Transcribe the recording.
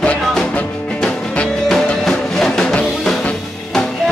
Yeah.